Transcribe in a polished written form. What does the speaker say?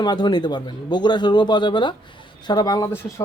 মাধ্যমে নিতে পারবেন। বগুড়া শোরুমে পাওয়া যাবে না, সারা বাংলাদেশের।